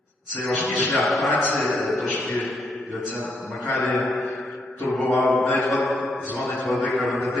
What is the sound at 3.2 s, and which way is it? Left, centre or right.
Speech, centre.